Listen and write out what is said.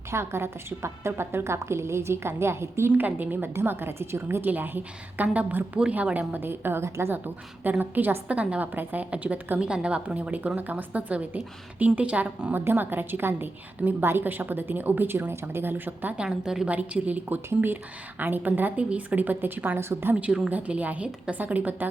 मोठ्या आकारात अशी पातळ पातळ काप केलेले जे कांदे आहेत, 3 कांदे मी मध्यम आकाराचे चिरून घेतलेले आहे. कांदा भरपूर ह्या वड्यांमध्ये घातला जातो, तर नक्की जास्त कांदा वापरायचा आहे, अजिबात कमी कांदा वापरून हे वडे करू नका, मस्त चव येते. 3 ते 4 मध्यम आकाराची कांदे तुम्ही बारीक अशा पद्धतीने उभे चिरून याच्यामध्ये घालू शकता. त्यानंतर बारीक चिरलेली कोथिंबीर आणि 15 ते 20 कढीपत्त्याची पानंसुद्धा मी चिरून घातलेली आहेत. तसा कढीपत्ता.